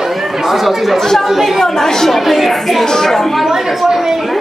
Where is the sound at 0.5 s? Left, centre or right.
Centre.